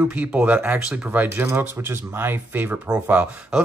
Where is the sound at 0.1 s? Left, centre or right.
Centre.